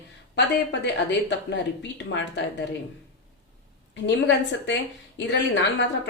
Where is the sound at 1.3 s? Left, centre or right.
Left.